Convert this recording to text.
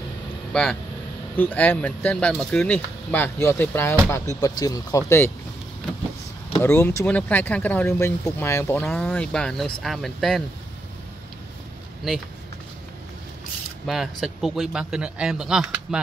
បាទគឺអែមមែនទែនបាទមួយគ្រឿងនេះបាទយកទៅប្រើបាទគឺពិតជាមិនខុសទេរួមជាមួយនឹងផ្នែកខាងក្រោយនេះវិញពុកម៉ែបងប្អូនហើយបាទនៅស្អាតមែនទែននេះបាទសាច់ពុកអីបាទគឺនៅអែមទាំងអស់បាទ។